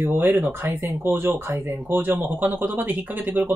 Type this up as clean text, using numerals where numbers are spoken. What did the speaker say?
QOL の改善向上、改善向上も他の言葉で引っ掛けてくるこ